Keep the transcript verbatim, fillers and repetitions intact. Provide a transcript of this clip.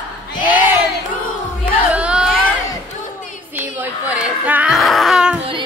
El rubio. Sí, voy por eso. Ah.